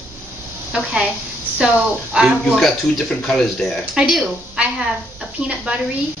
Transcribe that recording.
Okay, so you've got two different colors there. I do. I have a peanut buttery.